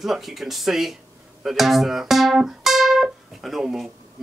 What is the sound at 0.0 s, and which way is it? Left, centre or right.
Speech, centre.